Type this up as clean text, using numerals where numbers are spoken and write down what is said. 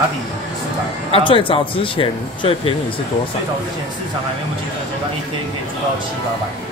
打底400。啊，最早之前最便宜是多少？最早之前市场还没那么竞争的时候，他一天可以租到700-800。